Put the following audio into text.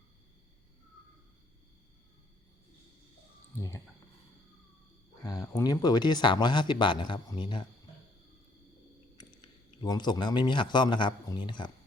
นี่ครับ องค์นี้เปิดไว้ที่350 บาทนะครับองค์นี้นะ รวมส่งนะไม่มีหักซ่อมนะครับองค์นี้นะครับ